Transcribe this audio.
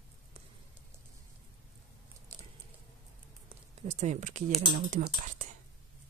Pero está bien porque ya era la última parte.